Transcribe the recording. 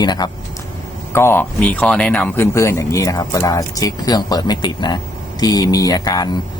นะครับ ก็มีข้อแนะนำเพื่อนๆอย่างนี้นะครับ เวลาเช็คเครื่องเปิดไม่ติดนะ ที่มีอาการ